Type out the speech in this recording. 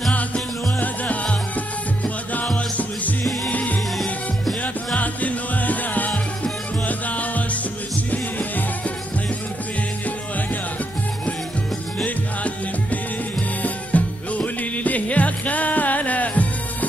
بتاعت الوداع ودع وشوشي، يا بتاعت الوداع ودع وشوشي، هيقول فين الوجع ويقول لك على فيه. قولي لي ليه يا خالة.